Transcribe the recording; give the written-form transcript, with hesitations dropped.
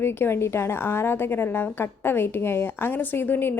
വേണ്ടിയിട്ടാണ് ആരാധകരെല്ലാം കട്ട വെയിറ്റിംഗ് ആയി. അങ്ങനെ ശ്രീതുവിന്റെ.